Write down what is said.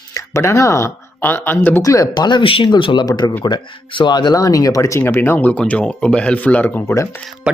But ஆனால் அந்த புக்கில் பல விஷயங்கள் சொல்லப்பட்டிருக்கு கூட. ஸோ அதெல்லாம் நீங்கள் படிச்சீங்க அப்படின்னா உங்களுக்கு கொஞ்சம் ரொம்ப ஹெல்ப்ஃபுல்லாக இருக்கும் கூட. பட்.